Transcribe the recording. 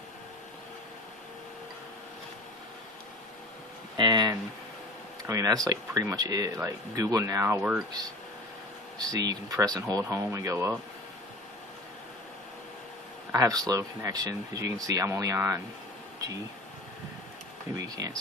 And I mean, that's like pretty much it. Like Google Now works. See, you can press and hold home and go up. I have slow connection. As you can see, I'm only on G. Maybe you can't.